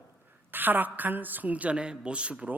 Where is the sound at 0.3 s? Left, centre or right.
Right.